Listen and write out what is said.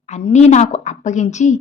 అన్నీ నాకు అప్పగించి.